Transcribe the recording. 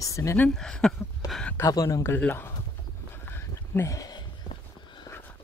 있으면은 가보는 걸로. 네.